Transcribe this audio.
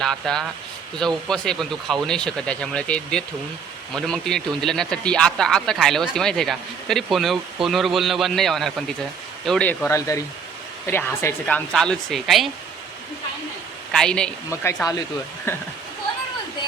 आता तुझा उपवास आहे, पण तू खाऊ नाही शकत, त्याच्यामुळे ते दे ठेवून. म्हणून मग तिने ठेवून दिलं. नाही तर ती आता आता खायला बसती, माहिती आहे का? तरी फोनवर बोलणं बंद नाही होणार, पण तिचं एवढं हे करायला तरी तरी हसायचं काम चालूच आहे. काय काही नाही, मग काय चालू आहे तू? फोनवर बोलते.